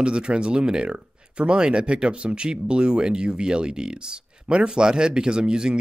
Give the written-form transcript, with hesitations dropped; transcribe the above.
Onto the transilluminator. For mine, I picked up some cheap blue and UV LEDs. Mine are flathead because I'm using